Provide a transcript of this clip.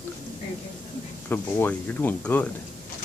Are you okay with that? Okay. Good boy. You're doing good.